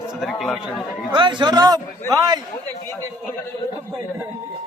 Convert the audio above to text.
বাচ্চাদের ক্লাস। ভাই।